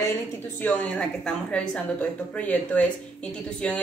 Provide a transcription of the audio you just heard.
La institución en la que estamos realizando todos estos proyectos es Institución